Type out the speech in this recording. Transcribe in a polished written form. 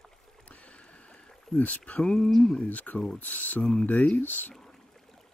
This poem is called Some Days.